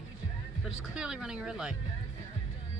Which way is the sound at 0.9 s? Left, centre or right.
Centre.